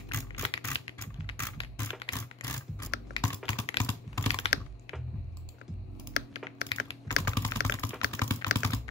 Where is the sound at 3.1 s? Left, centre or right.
Left.